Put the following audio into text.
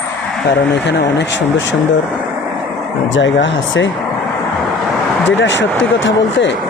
কারণ এখানে অনেক সুন্দর সুন্দর জায়গা আছে, যেটা সত্যি কথা বলতে।